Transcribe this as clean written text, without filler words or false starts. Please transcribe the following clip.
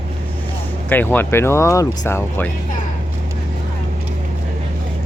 ใกล้ฮอดไปเนาะลูกสาวข่อย